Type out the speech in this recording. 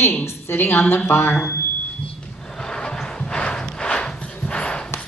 Sitting on the Farm.